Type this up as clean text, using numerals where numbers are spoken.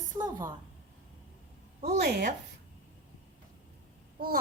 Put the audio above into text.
Слова: лев,